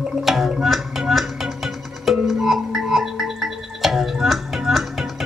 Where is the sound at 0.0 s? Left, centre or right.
Centre.